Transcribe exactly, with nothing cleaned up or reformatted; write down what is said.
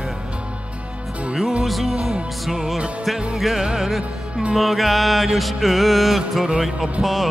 Folyózó szor tenger, magányos őrtorony a part.